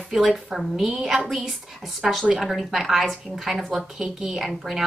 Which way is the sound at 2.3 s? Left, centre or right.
Centre.